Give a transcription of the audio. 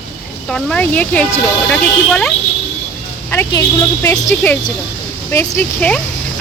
তন্ময় ইয়ে খেয়েছিল, ওটাকে কি বলে, আরে কেকগুলোকে পেস্ট্রি খেয়েছিল, পেস্ট্রি খেয়ে।